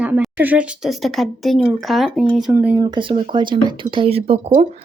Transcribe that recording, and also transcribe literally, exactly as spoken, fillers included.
Pierwsza rzecz to jest taka dyniulka i tą dyniulkę sobie kładziemy tutaj z boku.